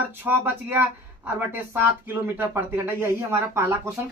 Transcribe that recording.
6 बच गया और बटे 7 किलोमीटर प्रति घंटा। यही हमारा पहला क्वेश्चन।